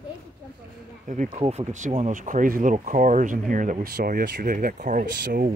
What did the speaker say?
It'd be cool if we could see one of those crazy little cars in here that we saw yesterday. That car was so